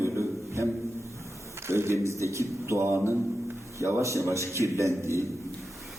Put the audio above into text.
Gölü hem bölgemizdeki doğanın yavaş yavaş kirlendiği,